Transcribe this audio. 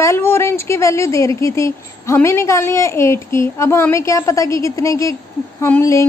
12 orange की value दे रखी थी, हमें निकालनी है 8 की। अब हमें क्या पता कि कितने की हम लेंगे।